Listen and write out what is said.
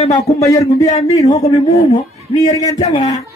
Ma Kumba Yergu mbiya min hoko mi muumo, mi yerŋen tawa.